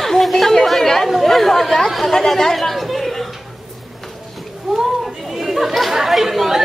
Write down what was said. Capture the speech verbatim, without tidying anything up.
Movie Tamo agad? Tamo agad? Agad-agad?